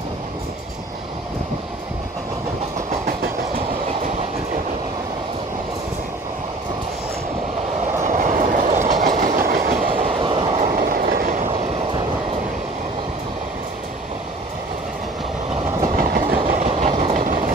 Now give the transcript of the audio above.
(no speech)